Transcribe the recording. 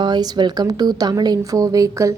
Guys, welcome to Tamil Info Vehicle.